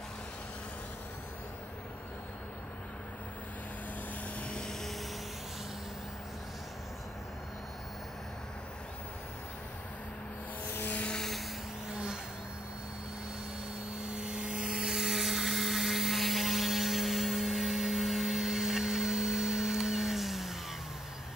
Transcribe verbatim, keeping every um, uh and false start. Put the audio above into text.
(no speech)